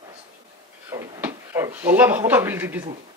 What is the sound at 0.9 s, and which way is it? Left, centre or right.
Speech, centre.